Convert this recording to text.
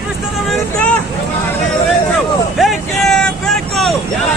ವಿರುದ್ಧ ಬೇಕೇ ಬೇಕು.